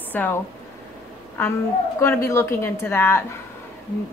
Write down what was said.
So I'm going to be looking into that.